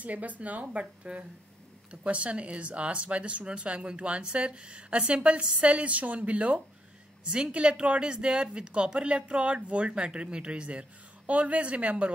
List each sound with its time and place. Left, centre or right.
0.0 s a woman's voice: right